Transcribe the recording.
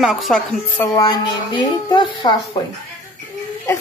მაქვს აქ მწვანილი და ხახვი.